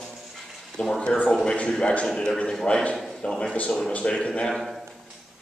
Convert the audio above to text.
The more careful to make sure you actually did everything right. Don't make a silly mistake in that.